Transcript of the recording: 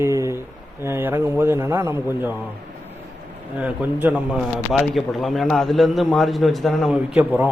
இறங்கும் போது என்னென்னா நம்ம கொஞ்சம் நம்ம பாதிக்கப்படலாம். ஏன்னா அதுலேருந்து மார்ஜின் வச்சு தானே நம்ம விற்க போகிறோம்.